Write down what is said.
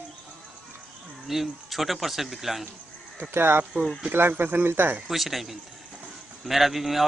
जी, छोटे पर से विकलांग। तो क्या आपको विकलांग पेंशन मिलता है? कुछ नहीं मिलता है। मेरा भी।